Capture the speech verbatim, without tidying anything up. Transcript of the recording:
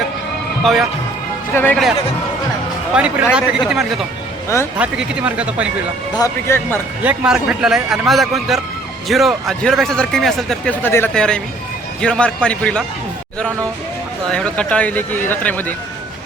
पाहूया. तुझ्या इकडे या. पाणीपुरीला दहापैकी किती मार्क देतो? दहापैकी किती मार्क देतो पाणीपुरीला? दहा पैकी एक मार्क. एक मार्क भेटलेला आहे आणि माझा कोण तर झिरो झिरोपेक्षा जर कमी असेल तर ते सुद्धा द्यायला तयार आहे मी, झिरो मार्क पाणीपुरीला. मित्रांनो, आता एवढं कंटाळा येईल की जत्रेमध्ये.